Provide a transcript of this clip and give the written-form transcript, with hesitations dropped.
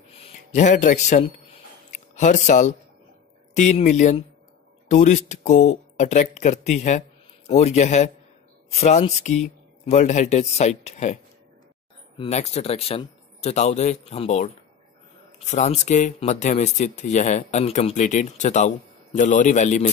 यह अट्रैक्शन हर साल 3 million tourist को अट्रैक्ट करती है और यह फ्रांस की world heritage site है। Next attraction Chateau de Chambord. France के मध्य में स्थित यह अनकम्प्लीटेड चताउ जो लोरी वैली में।